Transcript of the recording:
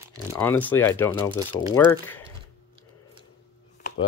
And honestly, I don't know if this will work, but